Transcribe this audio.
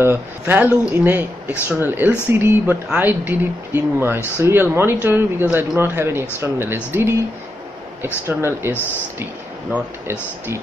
value in a external LCD, but I did it in my serial monitor because I do not have any external SDD, external SD, not SD.